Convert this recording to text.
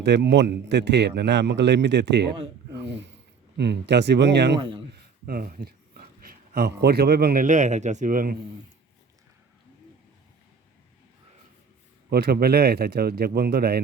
แต่มนต์แต่เทศน์น่ะนะ มันก็เลยมีแต่เทศน์ เจ้าสิเบิ่งหยัง เออ เอา กดเข้าไปเบิ่งได้เลย ถ้าเจ้าสิเบิ่ง กดเข้าไปเลย ถ้าเจ้าอยากเบิ่งตัวใด